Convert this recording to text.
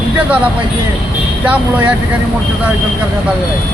उद्या झाला पाहिजे. त्यामुळं या ठिकाणी मोर्चाचं आयोजन करण्यात आलेलं आहे.